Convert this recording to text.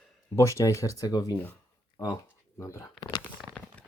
Bośnia i Hercegowina. O, dobra.